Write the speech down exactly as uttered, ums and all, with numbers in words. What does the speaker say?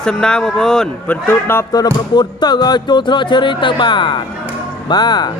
សំណាងបងប្អូន ពិន្ទុដប់ទល់នឹងប្រាំបួន ទៅឲ្យចូលថ្នាក់ជេរីទៅបាទ បាទ។